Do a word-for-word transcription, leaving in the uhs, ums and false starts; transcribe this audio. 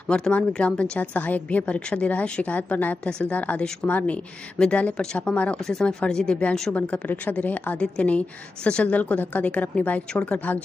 वर्तमान में ग्राम पंचायत सहायक भी परीक्षा दे रहा है। शिकायत पर नायब तहसीलदार आदेश कुमार ने विद्यालय पर छापा मारा। उसी समय फर्जी दिव्यांशु बनकर परीक्षा दे रहे आदित्य ने सचल दल को धक्का देकर अपनी बाइक छोड़कर भाग।